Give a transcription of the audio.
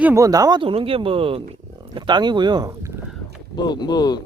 이게 뭐 남아도는 게 뭐 땅이고요.